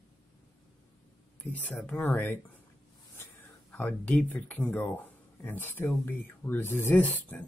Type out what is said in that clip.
Be 7 or 8. How deep it can go and still be resistant.